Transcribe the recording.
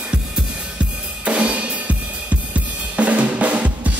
(no speech)